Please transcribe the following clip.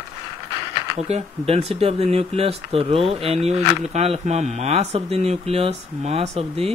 Okay, density of the nucleus, ତ rho nu is equal କାଣା ଲେଖମା? Mass of the nucleus, mass of the